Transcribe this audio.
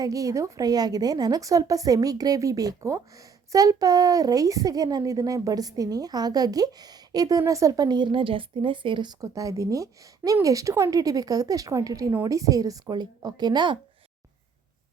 ಹಾಗೆ ಇದು ಫ್ರೈ ಆಗಿದೆ. ನನಗೆ ಸ್ವಲ್ಪ ಸೆಮಿ ಗ್ರೇವಿ ಬೇಕು, ಸ್ವಲ್ಪ ರೈಸ್ಗೆ ನಾನು ಇದನ್ನು ಬಡಿಸ್ತೀನಿ, ಹಾಗಾಗಿ ಇದನ್ನು ಸ್ವಲ್ಪ ನೀರನ್ನ ಜಾಸ್ತಿನೇ ಸೇರಿಸ್ಕೊತಾ ಇದ್ದೀನಿ. ನಿಮ್ಗೆ ಎಷ್ಟು ಕ್ವಾಂಟಿಟಿ ಬೇಕಾಗುತ್ತೆ ಅಷ್ಟು ಕ್ವಾಂಟಿಟಿ ನೋಡಿ ಸೇರಿಸ್ಕೊಳ್ಳಿ, ಓಕೆನಾ?